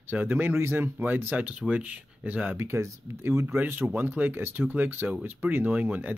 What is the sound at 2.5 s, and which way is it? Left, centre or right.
Speech, right.